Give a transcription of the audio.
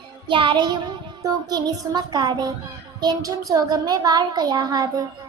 யாரையும் தூக்கி நீ சுமக்காதே. என்றும் சோகமே வாழ்க்கையாகாது.